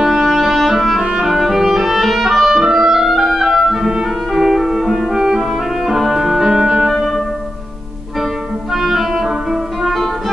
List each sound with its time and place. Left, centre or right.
0.0 s music: centre
1.1 s clarinet: centre
4.3 s music: centre
5.1 s clarinet: centre
5.4 s music: centre
6.6 s music: centre
6.9 s music: centre
8.7 s music: centre